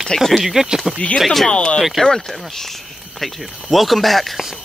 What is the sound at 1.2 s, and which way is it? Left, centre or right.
Speech, centre.